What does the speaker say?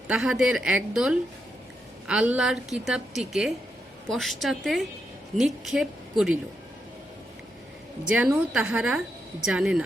তাহাদের একদল আল্লাহর কিতাবটিকে পশ্চাতে নিক্ষেপ করিল, যেন তাহারা জানে না।